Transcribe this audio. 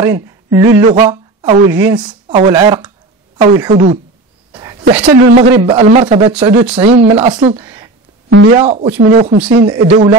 للغة أو الجنس أو العرق أو الحدود. يحتل المغرب المرتبة 99 من أصل 158 دولة.